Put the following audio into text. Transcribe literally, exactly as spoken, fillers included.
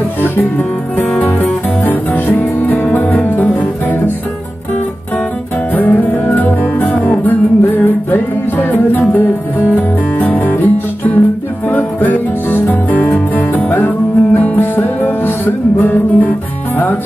She, she wears the pants. Well, now when their days had ended, each to different fates, they found themselves assembled.